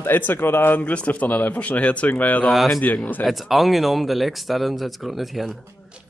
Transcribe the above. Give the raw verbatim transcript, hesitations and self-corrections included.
Jetzt gerade auch einen Christoph dann halt einfach schnell herziehen, weil er da am Handy irgendwas hat. Jetzt angenommen, der Lex darf uns jetzt gerade nicht hören.